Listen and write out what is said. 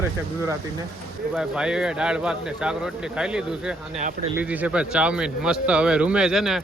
છે ગુજરાતીને. તો ભાઈ, ભાઈઓએ દાળ ભાત ને શાક રોટલી ખાઈ લીધું છે અને આપણે લીધી છે ભાઈ ચાઉમીન મસ્ત. હવે રૂમે છે ને.